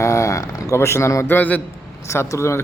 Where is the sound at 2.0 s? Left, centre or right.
Left.